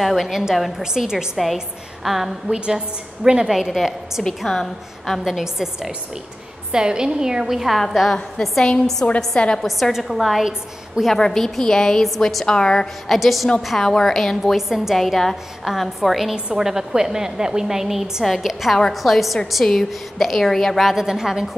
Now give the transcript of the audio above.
And endo and procedure space. We just renovated it to become the new cysto suite. So in here we have the same sort of setup with surgical lights. We have our VPAs, which are additional power and voice and data for any sort of equipment that we may need to get power closer to the area rather than having